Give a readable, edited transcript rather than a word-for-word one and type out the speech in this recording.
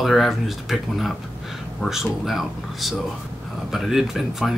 Other avenues to pick one up were sold out. So, but I did find